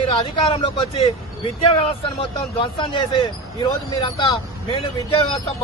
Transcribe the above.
మీరు అధికారంలోకి వచ్చి విద్యా వ్యవస్థను మొత్తం ధ్వంసం చేసి ఈ రోజు మీరంతా మేము విద్యా వ్యవస్థ.